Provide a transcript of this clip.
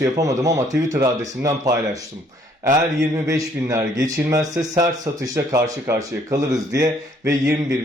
Yapamadım ama Twitter adresimden paylaştım. Eğer 25 binler geçilmezse sert satışla karşı karşıya kalırız diye ve 21.